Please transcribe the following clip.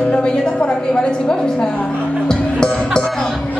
Los billetes por aquí, ¿vale, chicos? O sea... Bueno.